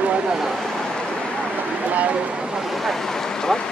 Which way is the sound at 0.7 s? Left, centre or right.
Centre.